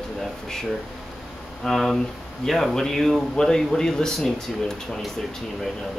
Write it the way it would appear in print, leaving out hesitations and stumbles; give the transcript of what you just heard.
To that for sure. Yeah, what are you listening to in 2013 right now?